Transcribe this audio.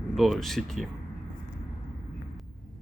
до сети.